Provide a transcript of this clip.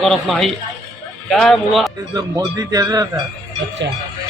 करत नाही त्यामुळं. मोदी देतात. अच्छा.